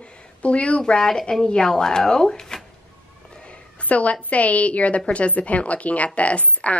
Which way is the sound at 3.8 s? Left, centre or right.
Left.